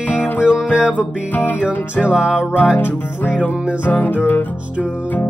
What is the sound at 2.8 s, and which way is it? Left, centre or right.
Music, left.